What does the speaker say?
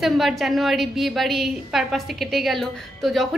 December January বিয়ে বাড়ি এই পারপাসে কেটে গেল। তো যখন